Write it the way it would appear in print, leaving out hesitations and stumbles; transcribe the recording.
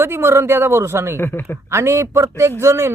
कधी मरण त्याचा भरोसा नाही. आणि प्रत्येक जण आहे.